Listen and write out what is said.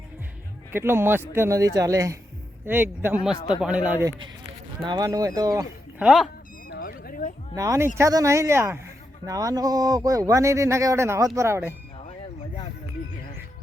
કેટલો મસ્ત નદી ચાલે, એકદમ મસ્ત પાણી લાગે. નાવાનું હોય તો. હા, નાવાની ઈચ્છા તો નહીં લ્યા. નાવાનું કોઈ ઊભા નહીં રહી ના કે આવડે, નાવા જ પર આવડે.